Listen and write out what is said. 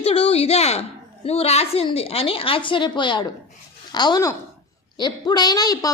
ఇదా నువ్వు రాసింది అని ఆశ్చర్యపోయాడు. అవును, ఎప్పుడైనా ఈ